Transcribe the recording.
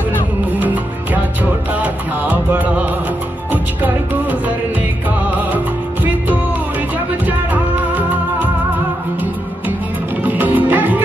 क्या छोटा क्या बड़ा, कुछ कर गुजरने का फितूर जब चढ़ा।